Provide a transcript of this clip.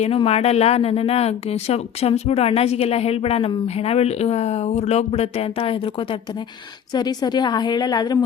ಏನೂ ಮಾಡಲ್ಲ, ನನ್ನನ್ನು ಕ್ಷಮಿಸ್ಬಿಡು, ಅಣ್ಣಾಜಿಗೆಲ್ಲ ಹೇಳ್ಬೇಡ, ನಮ್ಮ ಹೆಣ ಉರುಳೋಗ್ಬಿಡುತ್ತೆ ಅಂತ ಹೆದರ್ಕೋತಾ ಇರ್ತಾನೆ. ಸರಿ ಸರಿ ಹೇಳಲ್ಲ, ಆದರೆ.